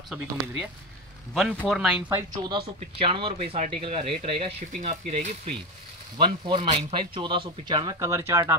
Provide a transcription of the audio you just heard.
सभी को मिल रही है। 1495, 1495 रुपए इस आर्टिकल का रेट रहेगा। शिपिंग आपकी रहेगी free. 1495, 1495। Colour chart.